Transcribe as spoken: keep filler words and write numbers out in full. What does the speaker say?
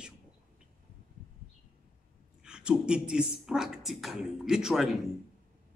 World. So it is practically, literally,